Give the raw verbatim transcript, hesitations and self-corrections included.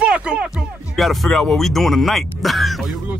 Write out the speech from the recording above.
Fuck 'em. Gotta figure out what we doing tonight. Oh, yeah, we gonna